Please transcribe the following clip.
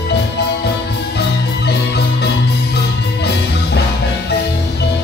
(no speech)